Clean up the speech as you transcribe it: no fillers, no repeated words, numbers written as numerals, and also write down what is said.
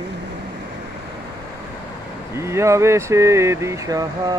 কি আবেশে দিশাহারা।